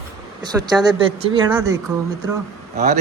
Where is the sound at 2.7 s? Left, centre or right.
Right.